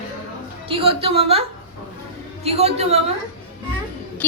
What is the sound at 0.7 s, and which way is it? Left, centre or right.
A woman's voice, centre.